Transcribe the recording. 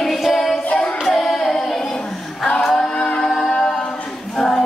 Reject.